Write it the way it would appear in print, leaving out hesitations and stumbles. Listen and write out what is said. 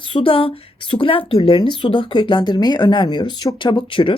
Suda sukulent türlerini suda köklendirmeyi önermiyoruz. Çok çabuk çürür.